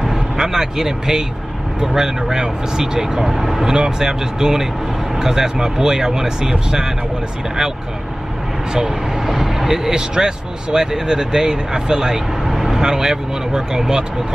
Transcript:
I'm not getting paid for running around for CJ car. You know what I'm saying? I'm just doing it because that's my boy. I want to see him shine. I want to see the outcome. So it's stressful. So at the end of the day, I feel like I don't ever want to work on multiple cars.